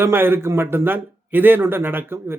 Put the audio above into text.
இருக்கும் மட்டும்தான் இதே ஒன்று நடக்கும்.